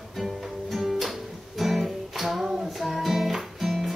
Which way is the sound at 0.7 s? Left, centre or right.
Centre.